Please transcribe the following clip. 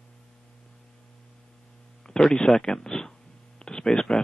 30 seconds to spacecraft.